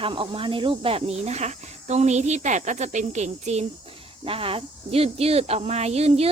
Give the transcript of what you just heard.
ทำออกมาในรูปแบบนี้นะคะ ตรงนี้ที่แตกก็จะเป็นเก่งจีน นะคะ ยืดยืดออกมายื่นยืด